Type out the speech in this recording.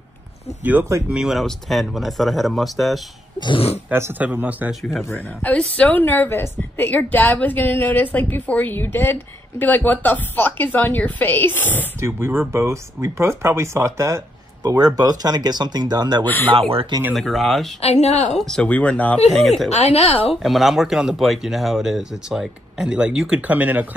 You look like me when I was 10, when I thought I had a mustache. That's the type of mustache you have right now. I was so nervous that your dad was going to notice, like, before you did, and be like, what the fuck is on your face? Dude, we both probably thought that, but we were both trying to get something done that was not working in the garage. I know. So we were not paying attention. I know. And when I'm working on the bike, you know how it is. It's like, and like you could come in a